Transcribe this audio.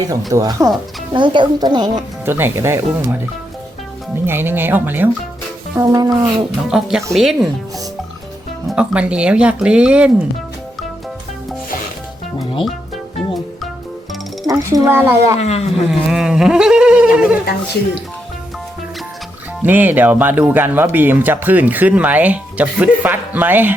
สองตัว โหน้องจะอุ้มตัวไหนเนี่ย ตัวไหนก็ได้อุ้มออกมาเลยนี่ไงนี่ไงออกมาแล้ว เอามาหน่อย น้องออกอยากเล่น น้องออกมาแล้วอยากเล่น ไหนนี่ไง น้องชื่อว่าอะไรอะ ยังไม่ได้ตั้งชื่อ นี่เดี๋ยวมาดูกันว่าบีมจะผื่นขึ้นไหม จะฟึดฟัดไหม